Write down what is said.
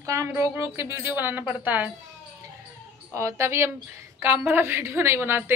काम रोक रोक के वीडियो बनाना पड़ता है और तभी हम काम वाला वीडियो नहीं बनाते।